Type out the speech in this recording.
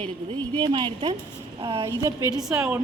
இருக்குது. இதே மாதிரி தான் இதை பெருசாக.